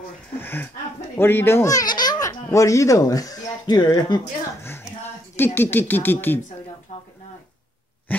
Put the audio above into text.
What are you doing? What are you doing? You hear him? Yeah. So he don't talk at night.